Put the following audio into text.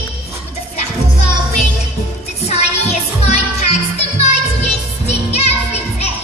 With the flap of her wing, the tiniest mite packs the mightiest sting every day.